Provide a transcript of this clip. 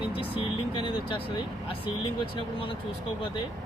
నుంచి సీల్డింగ్ అనేది వచ్చేస్తుంది. ఆ సీల్డింగ్ వచ్చినప్పుడు మనం చూసుకోకపోతే